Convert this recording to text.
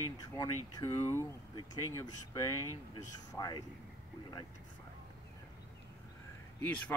1522, the King of Spain is fighting. We like to fight. He's